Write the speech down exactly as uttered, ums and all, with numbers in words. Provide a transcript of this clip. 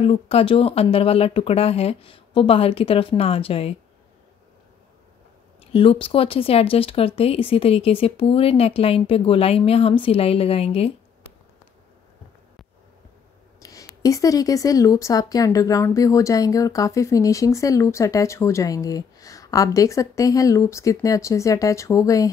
Loop का जो अंदर वाला टुकड़ा है वो बाहर की तरफ ना आ जाए। लूप्स को अच्छे से एडजस्ट करते इसी तरीके से पूरे नेकलाइन पे गोलाई में हम सिलाई लगाएंगे। इस तरीके से लूप्स आपके अंडरग्राउंड भी हो जाएंगे और काफ़ी फिनिशिंग से लूप्स अटैच हो जाएंगे। आप देख सकते हैं लूप्स कितने अच्छे से अटैच हो गए हैं।